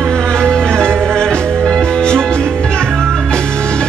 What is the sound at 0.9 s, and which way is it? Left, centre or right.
Music, right.